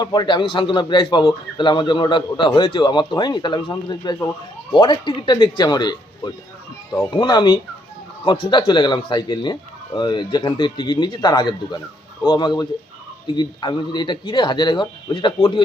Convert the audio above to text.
পরে আমি সান্ত্বনা প্রাইজ পাবো, তাহলে আমার যখন ওটা ওটা হয়েছে, আমার তো হয়নি, তাহলে আমি সান্ত্বনা প্রাইজ পাবো। পরের টিকিটটা দেখছি আমার ওইটা। তখন আমি সোজা চলে গেলাম সাইকেল নিয়ে যেখান থেকে টিকিট নিয়েছি তার আগের দোকানে। ও আমাকে বলছে টিকিট, আমি বলছি এটা কী রে হাজারে ঘর? বলছি এটা কোটি।